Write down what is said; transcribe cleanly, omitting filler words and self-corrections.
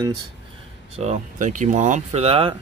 So thank you, Mom, for that.